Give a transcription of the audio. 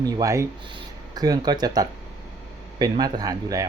มีไว้ เครื่องก็จะตัด เป็นมาตรฐานอยู่แล้ว